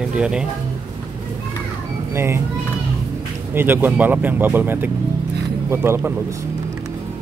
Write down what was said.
Ini dia nih. Nih. Ini jagoan balap yang bubble matic. Buat balapan bagus.